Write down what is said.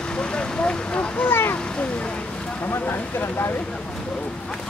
ලොකු වරක්. මම තනි කරන්න ආවේ.